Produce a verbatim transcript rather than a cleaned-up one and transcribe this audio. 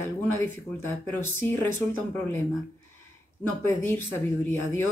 Alguna dificultad, pero sí resulta un problema no pedir sabiduría a Dios.